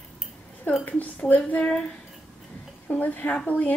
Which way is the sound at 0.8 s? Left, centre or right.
Left.